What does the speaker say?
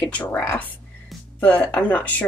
A giraffe, but I'm not sure.